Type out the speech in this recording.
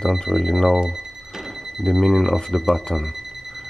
Don't really know the meaning of the button.